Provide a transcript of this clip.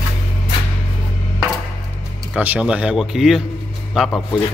Encaixando a régua aqui, tá? Para poder